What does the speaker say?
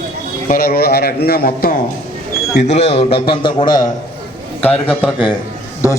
మరి ఆ రకంగా మొత్తం ఇందులో డబ్బంతా కూడా కార్యకర్తలకి.